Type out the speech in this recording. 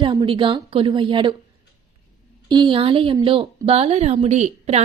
రాముడిగా కొలువయ్యాడు. ఈ ఆలయంలో బాలరాముడి